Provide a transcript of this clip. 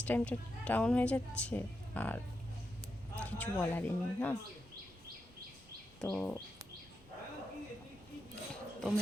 টাইমটা ডাউন হয়ে যাচ্ছে, আর কিছু বলারই নেই না। তো তোমরা।